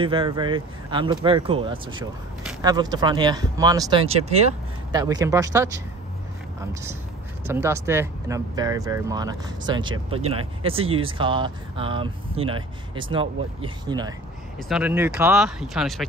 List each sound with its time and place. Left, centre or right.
0.0 s speech: centre